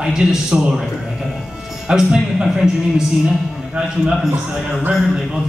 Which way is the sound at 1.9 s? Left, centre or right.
Centre.